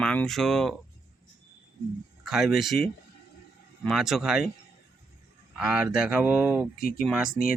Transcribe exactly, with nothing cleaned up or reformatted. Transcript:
মাংস খাই বেশি, মাছও খাই। আর দেখাবো কি কি মাছ নিয়ে।